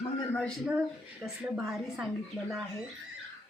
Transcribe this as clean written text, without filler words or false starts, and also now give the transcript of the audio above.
मंगलमावशीनं कसलं भारी सांगितलेलं आहे.